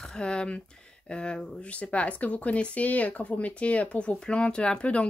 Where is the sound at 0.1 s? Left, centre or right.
Centre.